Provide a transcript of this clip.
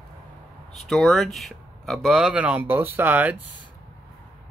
Storage above and on both sides.